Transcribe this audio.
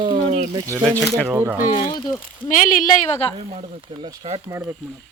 Next ಎಲೆ ಚುಕ್ಕೆ ರೋಗ. ಹೌದು, ಮೇಲಿಲ್ಲ ಇವಾಗ. ಮಾಡ್ಬೇಕೆಲ್ಲ ಸ್ಟಾರ್ಟ್ ಮಾಡ್ಬೇಕು ಮೇಡಮ್.